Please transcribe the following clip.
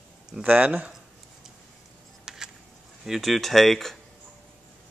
Then you do take